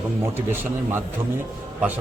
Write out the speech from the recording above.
এবং মোটিভেশনের মাধ্যমে।